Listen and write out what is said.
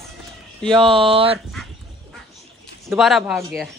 यार दोबारा भाग गया।